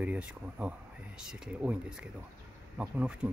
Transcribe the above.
吉港の史跡が多いんですけど、この付近。